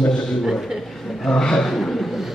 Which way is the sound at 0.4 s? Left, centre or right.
Centre.